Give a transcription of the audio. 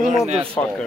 Motherfucker.